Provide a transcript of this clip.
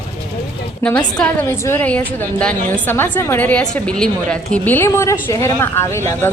નમસ્કાર, તમે જોઈ રહ્યા છો દમદાર ન્યૂઝ. સમાચાર મળી રહ્યા છે બીલીમોરાથી. બીલીમોરા શહેરમાં આવેલા.